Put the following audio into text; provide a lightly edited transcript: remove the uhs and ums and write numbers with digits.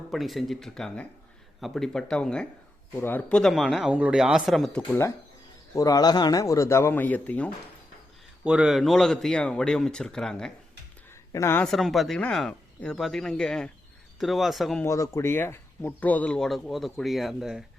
பணி செஞ்சிட்ருக்காங்க. அப்படிப்பட்டவங்க ஒரு அற்புதமான அவங்களுடைய ஆசிரமத்துக்குள்ளே ஒரு அழகான ஒரு தவ மையத்தையும் ஒரு நூலகத்தையும் வடிவமைச்சிருக்கிறாங்க. ஏன்னா ஆசிரமம் பார்த்திங்கன்னா இது பார்த்திங்கன்னா இங்கே திருவாசகம் ஓதக்கூடிய, முற்றோதல் ஓதக்கூடிய அந்த